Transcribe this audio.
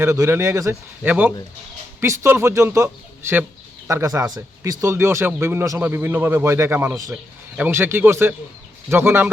ধরে নিয়ে গেছে এবং পিস্তল পর্যন্ত সে তার কাছে আছে। পিস্তল দিয়েও সে বিভিন্ন সময় বিভিন্নভাবে ভয় দেখা মানুষে। এবং সে কি করছে, যখন আমরা